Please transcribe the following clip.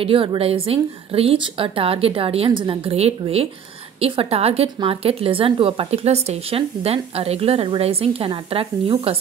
Radio advertising reach a target audience in a great way. If a target market listen to a particular station, then a regular advertising can attract new